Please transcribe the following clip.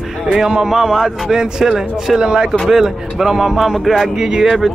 Hey, on my mama, I just been chilling, chilling like a villain. But on my mama, girl, I give you everything.